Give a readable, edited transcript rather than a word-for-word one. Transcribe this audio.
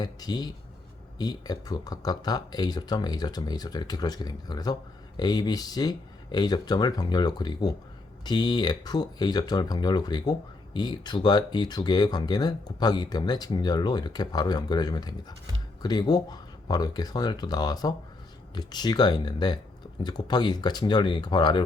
D, E, F 각각 다 A 접점, A 접점, A 접점 이렇게 그려주게 됩니다. 그래서 A, B, C, A 접점을 병렬로 그리고 D, F, A 접점을 병렬로 그리고 이 두 개의 관계는 곱하기이기 때문에 직렬로 이렇게 바로 연결해주면 됩니다. 그리고 바로 이렇게 선을 또 나와서 이제 G가 있는데 이제 곱하기니까 직렬이니까 바로 아래로.